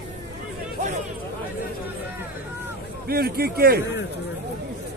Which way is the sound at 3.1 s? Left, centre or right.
Right.